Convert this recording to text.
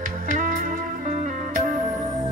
(no speech)